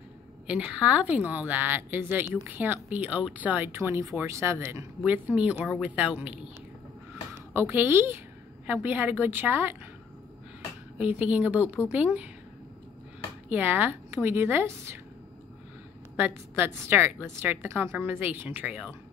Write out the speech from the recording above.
In having all that is that you can't be outside 24/7 with me or without me. Okay? Have we had a good chat? Are you thinking about pooping? Yeah, can we do this? Let's start. Let's start the compromisation trail.